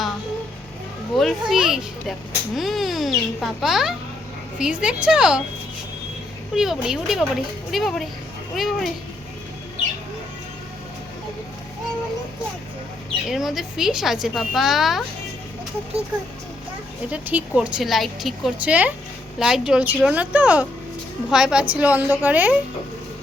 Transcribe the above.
Goldfish দেখ। পাপা fish দেখছো? উড়ি বাবারে, উড়ি বাবারে, উড়ি বাবারে, উড়ি বাবারে। এর মধ্যে ফিশ আছে পাপা। এটা ঠিক করছে, লাইট ঠিক করছে। লাইট জ্বলছিল না তো, ভয় পাচ্ছিল অন্ধকারে।